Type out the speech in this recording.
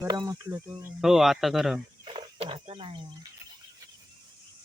गरम असलं तो. हो, आता गरम. आता नाही.